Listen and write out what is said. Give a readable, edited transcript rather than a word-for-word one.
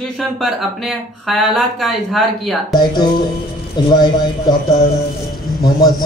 पर अपने ख्यालात का इजहार किया। Like to invite Dr. Muhammad.